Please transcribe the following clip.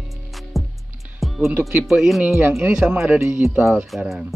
Untuk tipe ini, yang ini sama ada digital sekarang.